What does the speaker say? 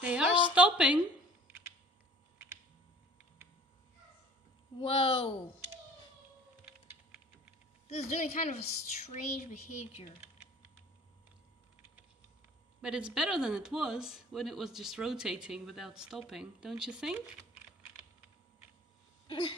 They are stopping. Whoa. This is doing kind of a strange behavior. But it's better than it was when it was just rotating without stopping, don't you think?